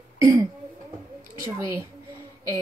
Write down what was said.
Deixa eu ver.